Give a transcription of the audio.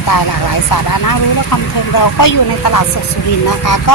ไตล์หลากหลายสาระน่ารู้และความบันเทิงเราก็อยู่ในตลาดสดสุรินทร์นะคะก็